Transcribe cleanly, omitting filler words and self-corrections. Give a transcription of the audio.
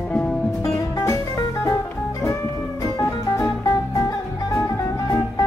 (no speech)